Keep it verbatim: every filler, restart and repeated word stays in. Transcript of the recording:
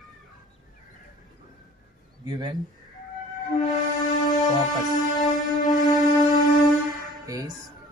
Given focus is.